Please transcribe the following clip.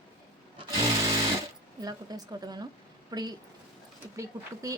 ఇలా కుట్టేసుకోవటమేను. ఇప్పుడు ఈ కుట్టుకి.